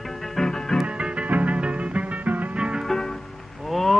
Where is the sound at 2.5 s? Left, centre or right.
Right.